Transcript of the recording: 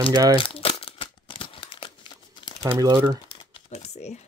Guy. Time reloader. Let's see.